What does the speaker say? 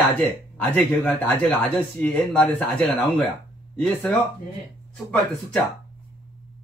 아재. 아재 개그 할 때 아재가 아저씨 옛말에서 아재가 나온 거야. 이해했어요? 네. 숙박할 때 숙자.